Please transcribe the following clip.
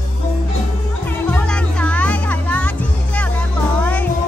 好靚仔，係啦，阿芝姐又靚女。